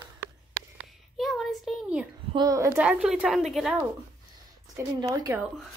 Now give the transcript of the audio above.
Yeah, I want to stay in here. Well, it's actually time to get out. It's getting dark out.